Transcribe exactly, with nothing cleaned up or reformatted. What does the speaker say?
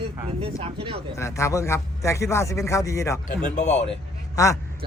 หนึ่งได้สาม channel เถอะ อ่าถามเบิ่งครับ แต่คิดว่าสิเป็นข่าวดีดอก กันเพิ่นบ่เว้าเลย อ่ะ